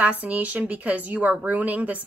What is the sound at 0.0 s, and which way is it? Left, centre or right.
A woman's voice, right.